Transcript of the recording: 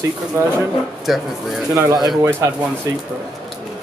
Secret version. Definitely. Do you know, like they've always had one secret.